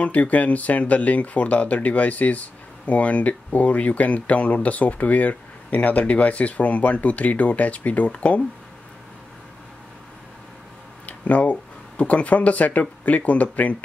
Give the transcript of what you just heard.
You can send the link for the other devices, or you can download the software in other devices from 123.hp.com. Now to confirm the setup, click on the print